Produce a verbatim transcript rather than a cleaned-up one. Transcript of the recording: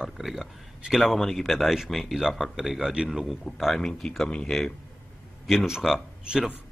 करेगा। इसके अलावा मनी की पैदाइश में इजाफा करेगा। जिन लोगों को टाइमिंग की कमी है, ये नुस्खा सिर्फ।